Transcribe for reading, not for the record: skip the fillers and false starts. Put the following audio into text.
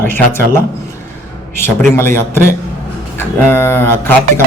ಶಾಚಲ್ಲ. ಶಬರಿಮಲೆ ಯಾತ್ರೆ ಕಾರ್ತಿಕ.